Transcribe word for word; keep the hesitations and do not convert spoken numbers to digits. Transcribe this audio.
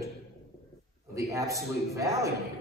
Of the absolute value.